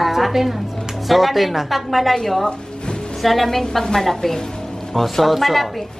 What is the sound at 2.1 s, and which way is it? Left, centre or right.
A woman's voice, centre.